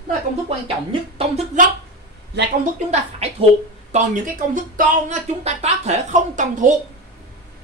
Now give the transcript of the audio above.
Nó là công thức quan trọng nhất. Công thức gốc là công thức chúng ta phải thuộc, còn những cái công thức con á, chúng ta có thể không cần thuộc.